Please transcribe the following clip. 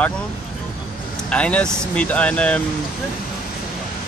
Eines mit einem